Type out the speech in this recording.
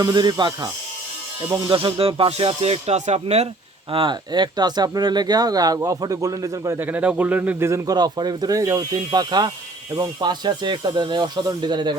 মধ্যে পাখা। এবং দর্শক, পাশে আছে একটা আছে আপনার, একটা আছে আপনার লেগে অফারে গোল্ডেন ডিজাইন করে দেখেন, এটাও গোল্ডেন ডিজাইন করা অফারের ভিতরে, এটাও তিন পাখা। এবং পাশে আছে একটা দেখেন, অসাধারণ ডিজাইন দেখেন।